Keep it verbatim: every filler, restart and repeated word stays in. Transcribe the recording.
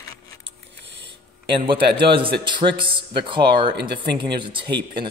And what that does is it tricks the car into thinking there's a tape in the